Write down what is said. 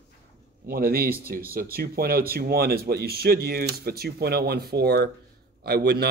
One of these two. So 2.021 is what you should use, but 2.014 I would not.